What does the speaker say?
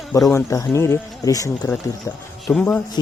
ಬರುವಂತಹ ನೀರೇ ಹರಿಶಂಕರ ತೀರ್ಥ. ತುಂಬ.